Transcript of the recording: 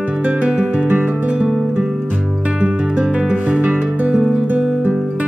(no speech)